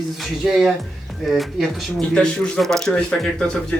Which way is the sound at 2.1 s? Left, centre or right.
Centre.